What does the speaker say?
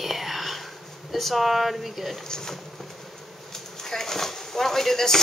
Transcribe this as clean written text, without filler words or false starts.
Yeah, this ought to be good. Okay, why don't we do this?